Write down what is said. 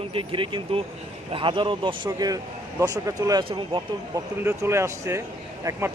ঘিরে কিন্তু হাজারো দর্শকরা চলে আসছে এবং ভক্তবৃন্দ চলে আসছে। একমাত্র।